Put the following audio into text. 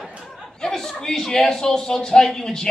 You ever squeeze your asshole so tight you eject?